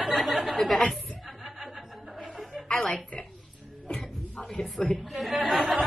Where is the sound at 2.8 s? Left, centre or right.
Centre.